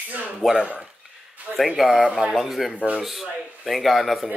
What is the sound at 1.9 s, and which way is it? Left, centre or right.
Speech, centre.